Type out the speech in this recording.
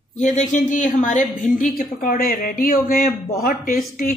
ये देखें जी, हमारे भिंडी के पकौड़े रेडी हो गए हैं, बहुत टेस्टी।